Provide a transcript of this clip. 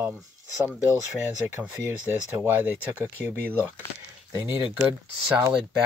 Some Bills fans are confused as to why they took a QB. Look, they need a good, solid